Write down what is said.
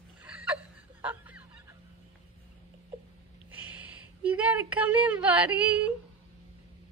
You gotta come in, buddy.